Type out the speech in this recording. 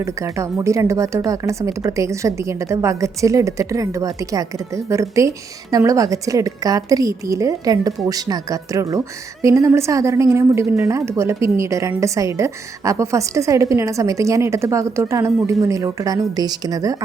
എടുക്കുക കേട്ടോ. മുടി രണ്ട് ഭാഗത്തോട്ടും ആക്കണ സമയത്ത് പ്രത്യേകം ശ്രദ്ധിക്കേണ്ടത് വകച്ചിലെടുത്തിട്ട് രണ്ട് ഭാഗത്തേക്ക് ആക്കരുത്. വെറുതെ നമ്മൾ വകച്ചിലെടുക്കാത്ത രീതിയിൽ രണ്ട് പോർഷൻ ആക്കുക, അത്രേ ഉള്ളൂ. പിന്നെ നമ്മൾ സാധാരണ എങ്ങനെ മുടി പിന്നണ അതുപോലെ പിന്നീട് രണ്ട് സൈഡ്. അപ്പോൾ ഫസ്റ്റ് സൈഡ് പിന്നണ സമയത്ത് ഞാൻ ഇടത് ഭാഗത്തോട്ടാണ് മുടി മുന്നിലോട്ടിടാൻ ഉദ്ദേശിക്കുന്നത്.